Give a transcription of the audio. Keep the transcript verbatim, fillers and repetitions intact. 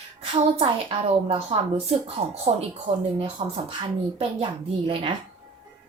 เข้าใจอารมณ์และความรู้สึกของคนอีกคนหนึ่งในความสัมพันธ์นี้เป็นอย่างดีเลยนะ